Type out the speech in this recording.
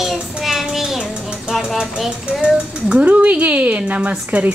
ಗುರುವಿಗೆ ನಮಸ್ಕರಿಸಿ.